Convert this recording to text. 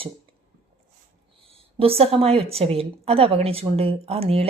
ദുസ്സഹമായ ഉച്ചവെയിൽ. അത് അവഗണിച്ചുകൊണ്ട് ആ നീള.